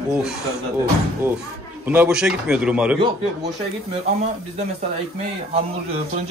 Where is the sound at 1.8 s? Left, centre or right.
Centre.